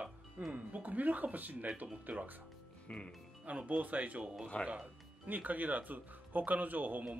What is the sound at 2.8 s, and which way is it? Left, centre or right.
Music, left.